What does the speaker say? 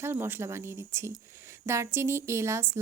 মশলা বানিয়ে নিচ্ছি। দারচিনি, এলাচ,